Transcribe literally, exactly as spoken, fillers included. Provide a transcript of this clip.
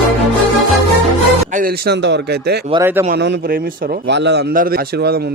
నాకు తెలిసినంత వరకు అయితే ఎవరైతే మనోని ప్రేమిస్తారో వాళ్ళ అందరిది ఆశీర్వాదం.